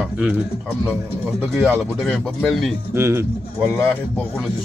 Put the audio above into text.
Xam na wax dëgg yàlla bu demee ba mel nii. Wallaahi bokk na si.